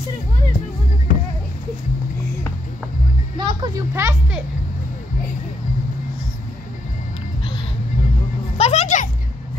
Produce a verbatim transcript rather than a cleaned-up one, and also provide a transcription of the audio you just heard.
No, because you passed it. five hundred!